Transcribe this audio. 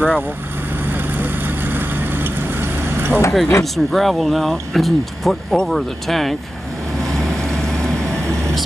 Gravel. Okay, getting some gravel now to put over the tank.